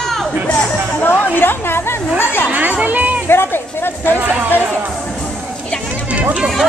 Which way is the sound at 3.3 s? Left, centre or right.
Left.